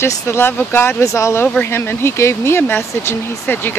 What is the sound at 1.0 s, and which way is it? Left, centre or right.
Speech, left.